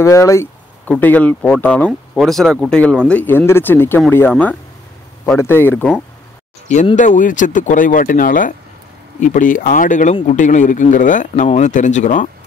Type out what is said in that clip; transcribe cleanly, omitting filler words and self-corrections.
வேளை குட்டிகள் போட்டாலும் ஒரு சில குட்டிகள் வந்து எந்திரிச்சு நிற்க முடியாமல் படுத்தே இருக்கும். எந்த உயிர்ச்சத்து குறைபாட்டினால் இப்படி ஆடுகளும் குட்டிகளும் இருக்குங்கிறத நம்ம வந்து தெரிஞ்சுக்கிறோம்.